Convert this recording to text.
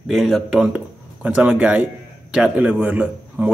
Dañ la tontu. Kon sama gars yi, Thiat Éleveur la.